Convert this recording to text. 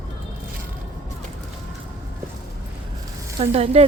കണ്ടോ, എന്റെ.